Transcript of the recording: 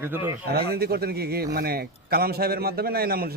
রাজনীতি করতেন কি মানে কালাম সাহেবের মাধ্যমে না এনামুল?